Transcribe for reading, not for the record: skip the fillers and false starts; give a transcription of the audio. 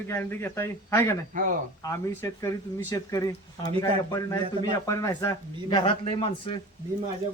Guarantee घेताय, आहे का नाही? हो. आम्ही शेतकरी, तुम्ही शेतकरी, आम्ही काय व्यापारी नाही, तुम्ही व्यापारी नाही सा. घरातले माणसं. मी माझ्या.